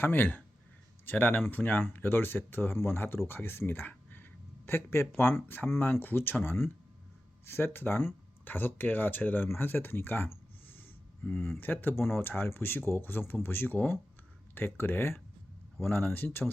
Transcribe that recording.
3일 제라늄 분양 8세트 한번 하도록 하겠습니다. 택배 포함 39,000원, 세트당 5개가 제라늄 한 세트니까 세트 번호 잘 보시고 구성품 보시고 댓글에 원하는 신청.